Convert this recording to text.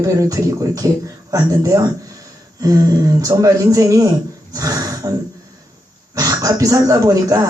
예배를 드리고 이렇게 왔는데요. 정말 인생이 참 막 바삐 살다 보니까.